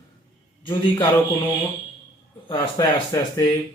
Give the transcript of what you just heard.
যদি কারো কোনো রাস্তায় আস্তে আস্তে।